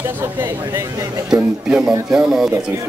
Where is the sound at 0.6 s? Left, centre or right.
Right.